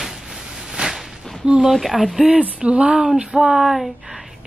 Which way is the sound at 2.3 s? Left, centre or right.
Right.